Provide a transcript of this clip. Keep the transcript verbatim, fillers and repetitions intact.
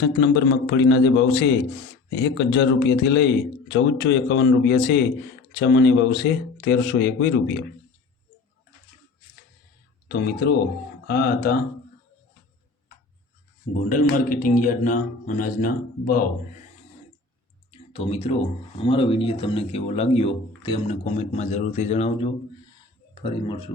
Number મગફળીના જે ભાવ છે એક હજાર રૂપિયાથી લઈ ચૌદસો એકાવન રૂપિયા છે. સામાન્ય ભાવ છે તેરસો એકવીસ રૂપિયા. તો મિત્રો, આ હતા ગોંડલ માર્કેટિંગ યાર્ડના અનાજના ભાવ. તો મિત્રો, અમારો વિડીયો તમને કેવો લાગ્યો તે અમને કોમેન્ટમાં જરૂરથી જણાવજો. ફરી મળશું.